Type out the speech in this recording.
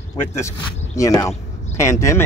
With this, you know, pandemic.